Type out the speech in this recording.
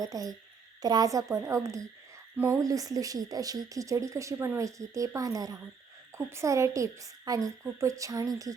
आहे. तर आज आपण अगदी मऊ लुसलुशीत अशी खिचडी कशी बनवायची ते पाहणार आहोत. खूप साऱ्या टिप्स आणि खूपच छान ही.